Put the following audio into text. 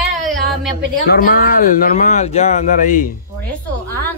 Normal, normal, ya andar ahí. Por eso, ah,